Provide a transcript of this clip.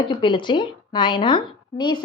పిలిచి, నాయనా, నీ